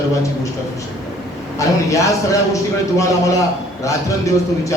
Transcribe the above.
विदर्भाची गोष्ट असू शकते. आणि म्हणून या सगळ्या गोष्टीकडे तुम्हाला आम्हाला रात्रंदिवस तो विचार.